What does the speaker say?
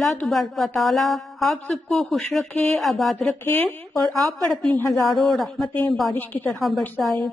अल्लाह तबारक व तआला आप सबको खुश रखे, आबाद रखे और आप पर अपनी हजारों रहमतें बारिश की तरह बरसाए।